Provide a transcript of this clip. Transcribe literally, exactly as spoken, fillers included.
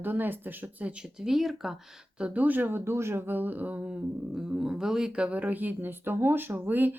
Донести, що це четвірка, то дуже-дуже велика вирогідність того, що ви.